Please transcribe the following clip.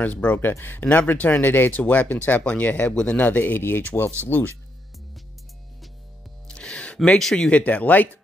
Broker, and I've returned today to whap and tap on your head with another ADH Wealth solution. Make sure you hit that like,